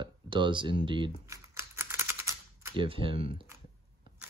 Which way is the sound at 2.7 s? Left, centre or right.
Right.